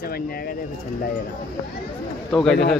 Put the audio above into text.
बन जाएगा, देखो छल्ला ये रहा। तो गाइस।